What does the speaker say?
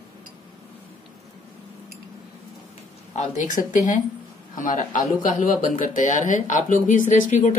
आप देख सकते हैं हमारा आलू का हलवा बनकर तैयार है। आप लोग भी इस रेसिपी को।